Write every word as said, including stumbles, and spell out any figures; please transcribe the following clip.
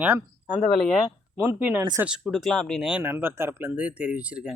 அந்த விலையை முன்பின் அனுசரித்து கொடுக்கலாம் அப்படின்னு நண்பர் தரப்புலேருந்து தெரிவிச்சிருக்காங்க.